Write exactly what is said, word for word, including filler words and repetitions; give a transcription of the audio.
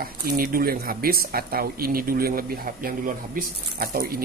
Ini dulu yang habis atau ini dulu yang lebih yang duluan habis atau ini.